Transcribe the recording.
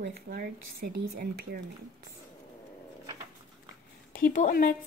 With large cities and pyramids. People in